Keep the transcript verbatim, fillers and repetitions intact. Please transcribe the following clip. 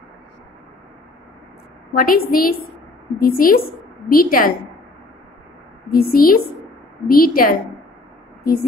What is this? This is beetle. This is beetle. This